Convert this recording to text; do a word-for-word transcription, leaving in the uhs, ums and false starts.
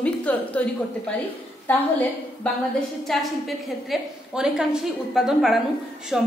তৈরি করতে পারি, তাহলে বাংলাদেশের চা শিল্পের ক্ষেত্রে অনেকাংশেই উৎপাদন বাড়ানো সম্ভব।